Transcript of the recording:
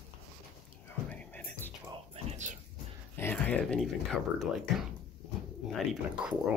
How many minutes? 12 minutes. And I haven't even covered, like, not even a quarter.